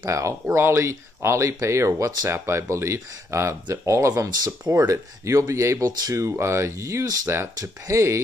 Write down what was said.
Or Alipay or WhatsApp, I believe, that all of them support it. You'll be able to use that to pay.